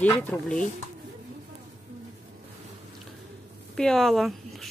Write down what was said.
9 рублей. Пиала.